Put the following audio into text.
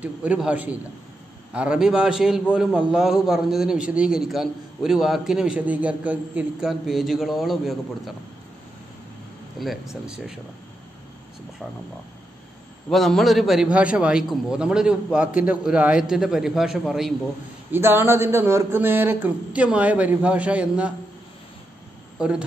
ഒരു ഭാഷയില്ല. അറബി ഭാഷയിൽ പോലും അള്ളാഹു പറഞ്ഞതിനെ വിശദീകരിക്കാൻ, ഒരു വാക്കിനെ വിശദീകരിക്കാൻ പേജുകളോളം ഉപയോഗപ്പെടുത്തണം, അല്ലേ? സവിശേഷത. സുബ്ഹാനല്ലാഹ്. അപ്പോൾ നമ്മളൊരു പരിഭാഷ വായിക്കുമ്പോൾ, നമ്മളൊരു വാക്കിന്റെ ഒരു ആയത്തിന്റെ പരിഭാഷ പറയുമ്പോൾ ഇതാണ് അതിന്റെ നേർക്കുനേരെ കൃത്യമായ പരിഭാഷ എന്ന ഒരു